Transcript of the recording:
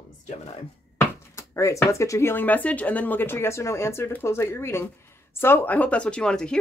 Gemini. All right, so let's get your healing message, and then we'll get your yes or no answer to close out your reading. So I hope that's what you wanted to hear.